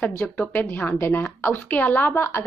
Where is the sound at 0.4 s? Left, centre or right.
Left.